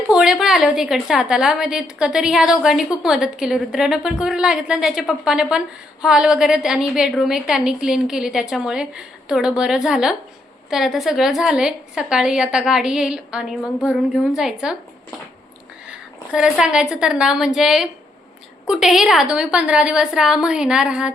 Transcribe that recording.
फोडे पण आले होते इकडच्या हाताला, म्हणजे इतकं तरी ह्या दोघांनी खूप मदत केली. रुद्रानं पण करू लागितलं आणि त्याच्या पप्पाने पण हॉल वगैरे आणि बेडरूम एक त्यांनी क्लीन केली, त्याच्यामुळे थोडं बरं झालं. तर आता सगळं झालंय. सकाळी आता गाडी येईल आणि मग भरून घेऊन जायचं. खरं सांगायचं तर ना, म्हणजे कुठेही राहा तुम्ही, 15 दिवस राहा, महिना राहा.